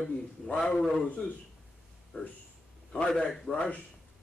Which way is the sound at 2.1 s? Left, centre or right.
Left.